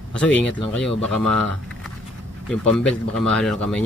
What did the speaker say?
Kaso ingat lang kayo, baka yung pambelt baka mahalo ng kamay.